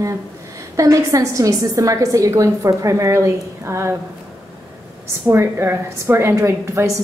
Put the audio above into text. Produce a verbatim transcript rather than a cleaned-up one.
Yeah, that makes sense to me since the markets that you're going for primarily uh, sport or sport Android devices.